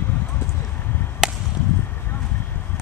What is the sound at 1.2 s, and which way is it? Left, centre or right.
Chop, centre.